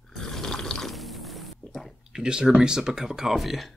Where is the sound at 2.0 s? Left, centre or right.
Centre.